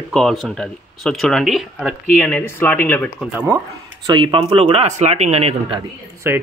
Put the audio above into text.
పెట్టుకోవాల్సి ఉంటుంది. సో చూడండి, అక్కడ కీ అనేది స్లాటింగ్లో పెట్టుకుంటాము. సో ఈ పంపులో కూడా ఆ స్లాటింగ్ అనేది ఉంటుంది. సో.